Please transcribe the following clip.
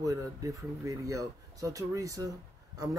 With a different video. So Teresa, I'm